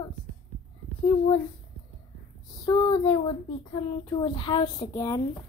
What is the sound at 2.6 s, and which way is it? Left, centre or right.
A woman's voice, centre.